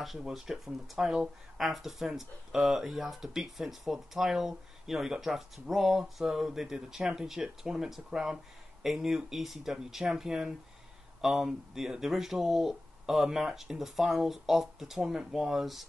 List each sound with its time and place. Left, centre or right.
0.0 s speech: centre
0.7 s speech: centre
1.6 s speech: centre